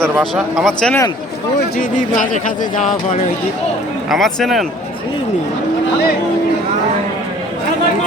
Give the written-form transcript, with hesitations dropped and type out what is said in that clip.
বাসা আমার চেনেন? ও চিনি, মাঝে খাতে যাওয়া পড়ে ওই যে। আমার চেনেন? চিনি।